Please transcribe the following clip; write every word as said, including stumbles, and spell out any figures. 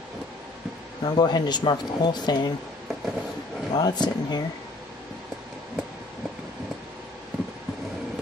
And I'll go ahead and just mark the whole thing while it's sitting here.